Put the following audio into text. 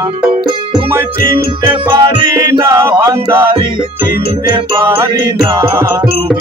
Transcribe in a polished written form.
তোমায় চিনতে পারি না ভান্ডারি, চিনতে পারি না। তুমি।